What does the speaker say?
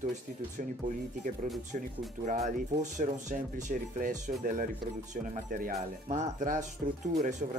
Istituzioni politiche, produzioni culturali fossero un semplice riflesso della riproduzione materiale, ma tra strutture